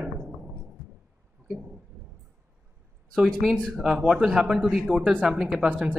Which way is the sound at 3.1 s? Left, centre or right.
Centre.